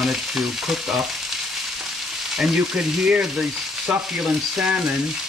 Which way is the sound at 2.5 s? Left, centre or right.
Right.